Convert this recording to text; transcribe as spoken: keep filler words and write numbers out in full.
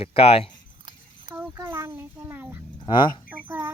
काय? उकळ आणायचे मला. हां. उकळ.